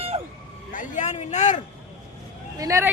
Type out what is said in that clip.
Kalyan winner. Winner.